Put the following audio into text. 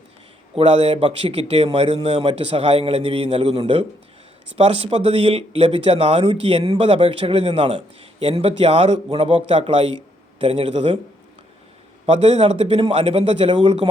കൂടാതെ ഭക്ഷ്യക്കിറ്റ്, മരുന്ന്, മറ്റു സഹായങ്ങൾ എന്നിവയും നൽകുന്നുണ്ട്. സ്പർശ് പദ്ധതിയിൽ ലഭിച്ച 480 അപേക്ഷകളിൽ നിന്നാണ് 86 ഗുണഭോക്താക്കളായി തിരഞ്ഞെടുത്തത്. പദ്ധതി നടത്തിപ്പിനും അനുബന്ധ ചെലവുകൾക്കും.